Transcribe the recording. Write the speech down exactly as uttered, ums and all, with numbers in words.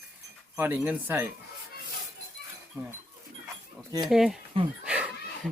พอได้เงินใส่ โอเค โอเค